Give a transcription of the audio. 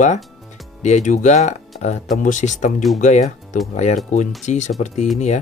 Dia juga tembus sistem juga ya. Tuh layar kunci seperti ini ya.